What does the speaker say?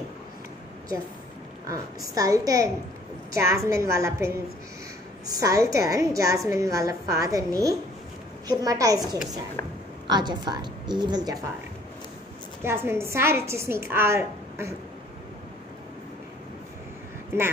Sultan jasmine వాళ్ళ prince, sultan jasmine వాళ్ళ ఫాదర్ని హిప్నటైజ్ చేశాడు ఆ Jafar, evil Jafar. Jasmine decided to sneak out.